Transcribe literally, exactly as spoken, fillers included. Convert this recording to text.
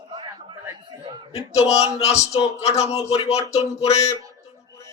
বিদ্যমান রাষ্ট্র কাঠামো পরিবর্তন করে।